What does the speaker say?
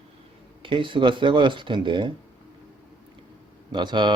케이스가 새 거였을 텐데 나사.